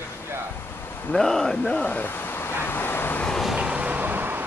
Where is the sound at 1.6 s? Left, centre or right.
Left.